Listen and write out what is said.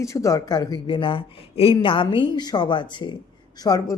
কিছু দরকার হইবে না, এই নামেই সব আছে। সর্ব।